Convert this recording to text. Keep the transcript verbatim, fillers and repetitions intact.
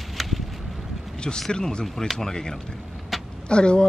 一応捨てるのも全部これに積まなきゃいけなくて。あれは。